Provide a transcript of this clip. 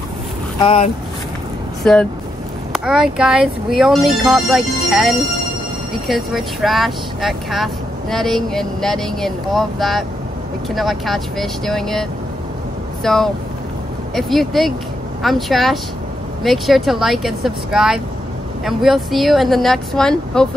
So, alright guys, we only caught like 10 because we're trash at cast netting and netting and all of that. We cannot catch fish doing it. So, if you think I'm trash, make sure to like and subscribe. And we'll see you in the next one. Hopefully.